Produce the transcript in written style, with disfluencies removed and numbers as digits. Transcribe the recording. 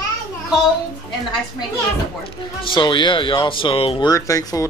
Cold and the ice maker doesn't work. So yeah, y'all. So we're thankful.